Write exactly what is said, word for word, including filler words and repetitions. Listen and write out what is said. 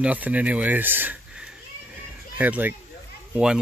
Nothing anyways. Had like one.